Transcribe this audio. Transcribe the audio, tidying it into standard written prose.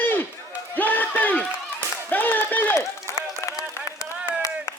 জোরে হাততালি, দারুণ হাততালি।